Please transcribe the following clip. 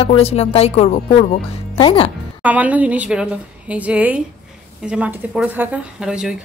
করেছিলাম তাই করব, পরবো, তাই না? সামান্য জিনিস বেরোলো, এই যে মাটিতে পড়ে থাকা, আর ওই যে।